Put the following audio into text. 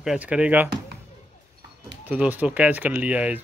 Catch करेगा। तो दोस्तों कैच कर लिया है।